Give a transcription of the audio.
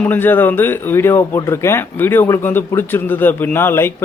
முடிஞ்சதை வந்து வீடியோவாக போட்டிருக்கேன். வீடியோ உங்களுக்கு வந்து பிடிச்சிருந்தது அப்படின்னா லைக்.